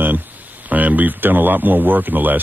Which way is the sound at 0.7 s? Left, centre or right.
Right.